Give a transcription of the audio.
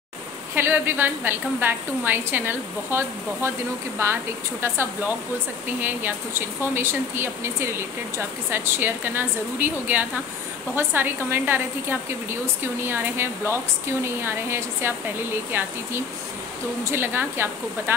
Hello everyone, welcome back to my channel. बहुत बहुत दिनों के बाद एक छोटा सा ब्लॉग बोल सकते हैं या कुछ इन्फॉर्मेशन थी अपने से रिलेटेड जो आपके साथ शेयर करना ज़रूरी हो गया था। बहुत सारे कमेंट आ रहे थे कि आपके वीडियोस क्यों नहीं आ रहे हैं, ब्लॉग्स क्यों नहीं आ रहे हैं जैसे आप पहले लेके आती थी। तो मुझे लगा कि आपको बता